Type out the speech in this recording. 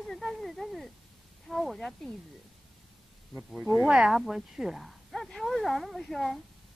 但是，他我家地址。那不会。不会啊，他不会去啦。那他为什么那么凶？